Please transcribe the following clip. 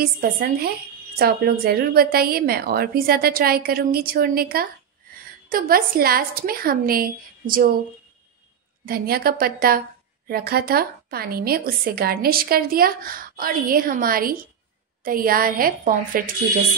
पसंद है तो आप लोग ज़रूर बताइए, मैं और भी ज़्यादा ट्राई करूँगी छोड़ने का। तो बस लास्ट में हमने जो धनिया का पत्ता रखा था पानी में, उससे गार्निश कर दिया और ये हमारी तैयार है पॉम्फ्रेट की रेसिपी।